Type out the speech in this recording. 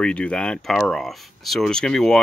You do that, power off. So there's going to be water.